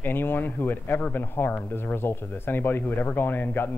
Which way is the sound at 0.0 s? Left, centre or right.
Left.